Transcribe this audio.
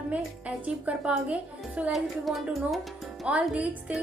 में अचीव कर पाओगे। So guys, if you want to know all these things.